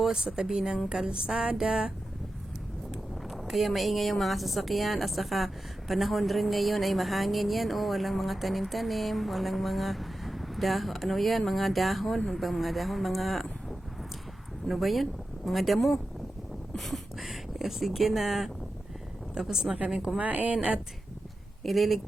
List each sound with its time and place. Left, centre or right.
0.0 s a woman's voice: centre
2.9 s a sound: centre
3.5 s a woman's voice: centre
20.1 s a woman's voice: right
20.6 s a woman's voice: right
21.6 s speech: centre